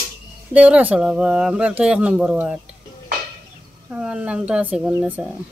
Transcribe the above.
দেওরা ছড়াবা, আমরা তো 1 নম্বর ওয়ার্ড। আমার নামটা আছে কন্যা।